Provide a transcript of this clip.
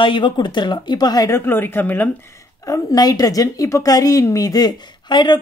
வாயுவை கொடுத்துடலாம். இப்போ ஹைட்ரோகுளோரிக் அமிலம், நைட்ரஜன். இப்போ கரியின் மீது ஹைட்ரோ